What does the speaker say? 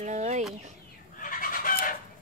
เลย